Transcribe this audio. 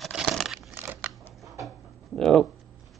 Nope.